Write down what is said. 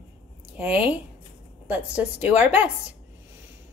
Okay, let's just do our best.